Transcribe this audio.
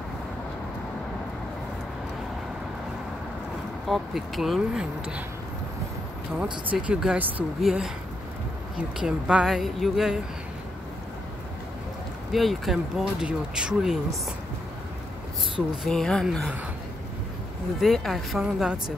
Up again, and I want to take you guys to where you can buy, where you can board your trains to Vienna. The day I found out.